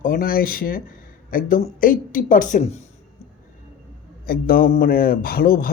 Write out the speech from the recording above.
অনায়াসে একদম 80% একদম মানে ভালোভাবে।